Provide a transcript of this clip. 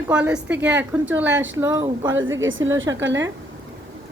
College থেকে এখন চলে আসলো, ও কলেজে গেছিলো সকালে।